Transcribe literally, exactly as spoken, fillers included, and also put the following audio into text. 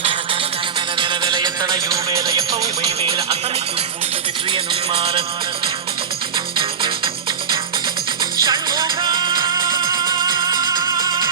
வேல வேல எத்தனையோ வேலை எப்பவுமே வேலை அத்தனைக்கும் உண்டு வெற்றி எனும் மாறன். சண்முகா.